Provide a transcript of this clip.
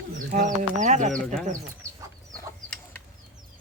হ্যাঁ।